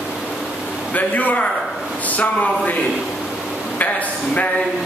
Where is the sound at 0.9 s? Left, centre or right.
Left.